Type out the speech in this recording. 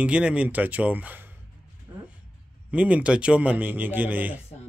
Nyingine mi nitachoma. Mimi nitachoma nyingine hii.